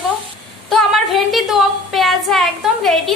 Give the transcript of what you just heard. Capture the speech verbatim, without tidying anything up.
তো আমার ভেন্ডি দো পেঁয়াজা একদম রেডি।